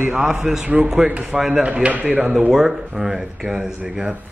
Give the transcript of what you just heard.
The office real quick to find out the update on the work. All right, guys, they got